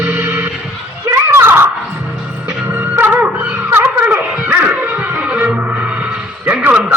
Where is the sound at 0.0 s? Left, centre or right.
Right.